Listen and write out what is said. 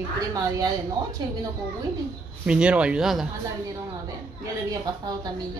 Mi prima día de noche vino con Willy. Vinieron a ayudarla. Ah, la vinieron a ver. Ya le había pasado también.